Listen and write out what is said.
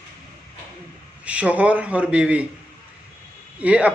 शोहर और बीवी ये।